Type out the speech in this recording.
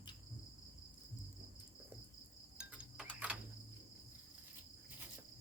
(no speech)